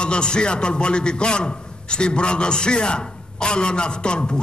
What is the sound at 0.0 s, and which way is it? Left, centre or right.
A man's voice, left.